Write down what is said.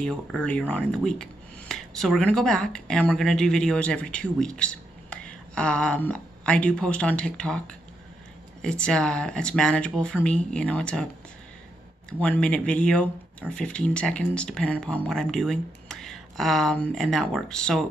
Earlier on in the week. So we're going to go back and we're going to do videos every 2 weeks. I do post on TikTok. It's manageable for me. You know, it's a 1 minute video or 15 seconds, depending upon what I'm doing. And that works. So